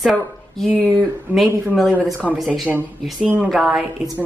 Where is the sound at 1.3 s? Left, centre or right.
Right.